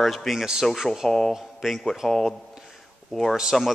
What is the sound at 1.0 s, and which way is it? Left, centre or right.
Speech, centre.